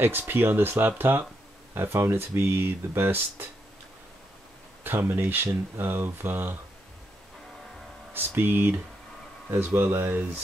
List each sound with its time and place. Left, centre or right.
0.0 s speech: right
4.8 s speech: right
8.1 s speech: right
9.8 s speech: right